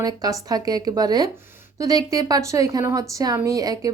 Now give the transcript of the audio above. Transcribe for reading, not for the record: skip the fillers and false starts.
অনেক কাজ থাকে একেবারে। তো দেখতেই পারছো এখানে হচ্ছে আমি।